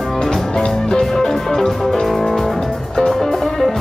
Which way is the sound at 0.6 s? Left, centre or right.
Centre.